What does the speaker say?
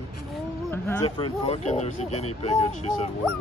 Different book, and there's a guinea pig, and she said, whoa.